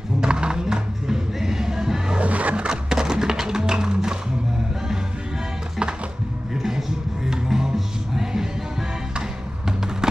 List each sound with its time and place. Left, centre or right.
0.2 s music: right
2.1 s a sound: right
2.7 s music: right
6.5 s music: centre